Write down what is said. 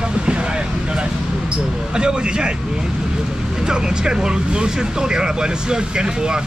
啊，这买一啥？你做问这个无小倒掉啦，无就小今就无啊。